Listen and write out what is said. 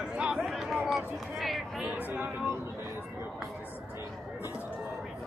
Yeah, so like a normal day is we go practice 10, 8 to 12.